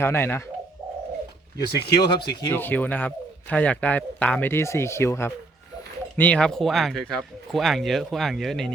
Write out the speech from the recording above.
ถวไหนนะ อยู่สีคิ้วครับสีคิ้ว 4คิวนะครับ ถ้าอยากได้ตามไปที่4คิวครับ นี่ครับครูอ่าง โอเคครับ ครูอ่างเยอะครูอ่างเยอะใน